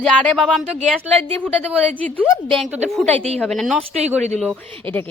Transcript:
আরে বাবা, আমি তো গ্যাস লাইট দিয়ে ফুটাতে বলেছি, দুধ ব্যাংক তোদের ফুটাইতেই হবে না, নষ্টই করে দিল এটাকে।